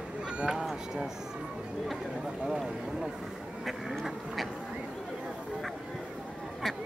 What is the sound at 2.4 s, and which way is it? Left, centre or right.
Speech, centre.